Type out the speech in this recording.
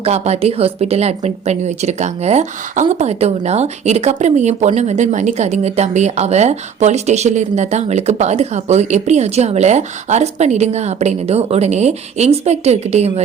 காப்பாற்றி ஹாஸ்பிட்டலில் அட்மிட் பண்ணி வச்சிருக்காங்க. அங்கே பார்த்தோன்னா இதுக்கப்புறம் என் பொண்ணை வந்து மன்னிக்காதீங்க தம்பி, அவ போலீஸ் ஸ்டேஷன்ல இருந்தா தான் அவளுக்கு பாதுகாப்பு, எப்படியாச்சும் அவளை அரெஸ்ட் பண்ணிடுங்க அப்படின்னதும் உடனே இன்ஸ்பெக்டர்கிட்டையும்.